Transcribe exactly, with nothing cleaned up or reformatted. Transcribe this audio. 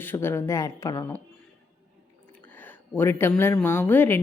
Sugar வந்து add பண்ணணும். ஒரு டம்ளர் மாவு ரெண்டு.